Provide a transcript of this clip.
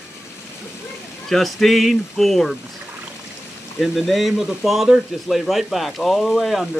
Justine Forbes. In the name of the Father, just lay right back all the way under.